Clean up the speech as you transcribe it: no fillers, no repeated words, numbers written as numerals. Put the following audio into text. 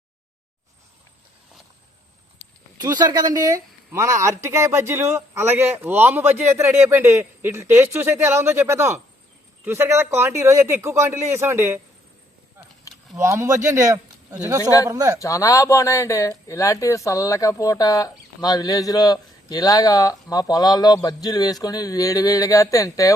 చూసారు కదండి, మన అరటికాయ బజ్జీలు అలాగే వాము బజ్జీలు అయితే రెడీ అయిపోయింది. ఇటు టేస్ట్ చూసి అయితే ఎలా ఉందో చెప్పేద్దాం. చూసారు కదా, క్వాంటిటీ ఈ రోజు అయితే ఎక్కువ క్వాంటిటీలో చేసామండి. వాము బజ్జీ అండి, నిజంగా సూపర్ ఉంది. చాలా బాగున్నాయండి. ఇలాంటి చల్లక పూట మా విలేజ్ లో ఇలాగా మా పొలాల్లో బజ్జీలు వేసుకొని వేడి వేడిగా తింటే.